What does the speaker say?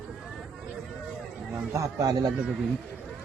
आमचा हात पाय आले लागले बघ.